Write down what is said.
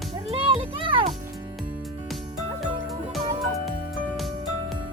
Merle, halika!